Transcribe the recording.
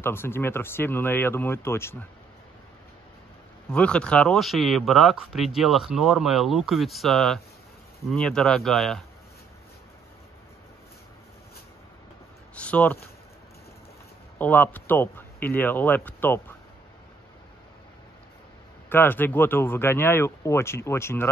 Там сантиметров 7, ну, я думаю, точно. Выход хороший, брак в пределах нормы, луковица недорогая. Сорт лаптоп или лэптоп. Каждый год его выгоняю, очень-очень нравится.